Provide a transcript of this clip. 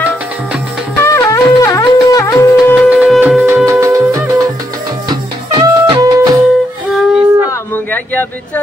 Isa mungge gia biche.